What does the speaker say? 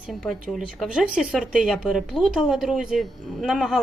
Симпатюлечка. Вже всі сорти я переплутала, друзі. Намагалася.